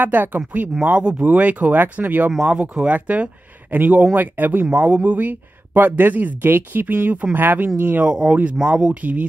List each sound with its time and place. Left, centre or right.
0.0 s speech: right
2.4 s speech: centre
8.1 s speech: centre